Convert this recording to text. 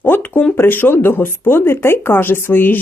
От кум прийшов до господи та й каже своїй.